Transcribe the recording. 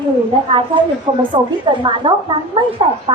อยู่นะคะ แค่หนึ่งโครโมโซมที่เกิดมานอกนั้นไม่แตกต่าง